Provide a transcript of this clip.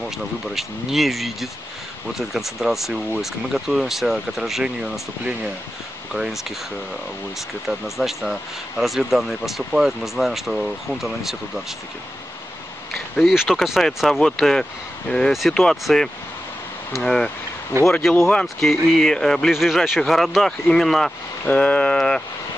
Возможно, выборочно не видит вот этой концентрации войск. Мы готовимся к отражению наступления украинских войск. Это однозначно, разведданные поступают, мы знаем, что хунта нанесет удар все-таки. И что касается вот ситуации в городе Луганске и близлежащих городах, именно.